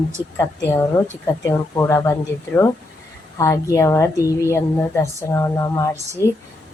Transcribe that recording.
ಚಿಕ್ಕತ್ತೆಯವರು ಕೂಡ ಬಂದಿದ್ದರು. ಹಾಗೆ ಅವರ ದೇವಿಯನ್ನು ದರ್ಶನವನ್ನು ಮಾಡಿಸಿ.